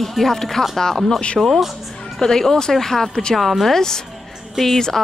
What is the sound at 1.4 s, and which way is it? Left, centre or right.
Speech, centre.